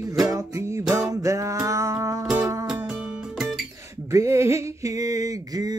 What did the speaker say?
राति भन्दा।